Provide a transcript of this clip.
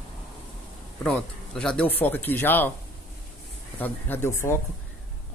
Pronto, ela já deu foco aqui já, ó. Já deu foco.